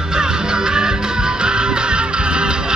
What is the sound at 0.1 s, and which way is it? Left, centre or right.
Music, centre.